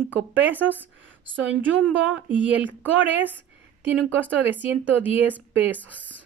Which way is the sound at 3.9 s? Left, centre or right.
Centre.